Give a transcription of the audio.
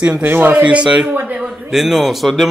Same time, you want to feel sorry. They know what they were doing. They know. So them.